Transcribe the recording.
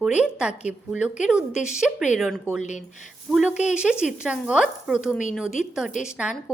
করে তাকে ভূলোকের উদ্দেশ্যে প্রেরণ করলেন। ভূলোকে এসে চিত্রাঙ্গদ প্রথমেই নদীর তটে স্নান।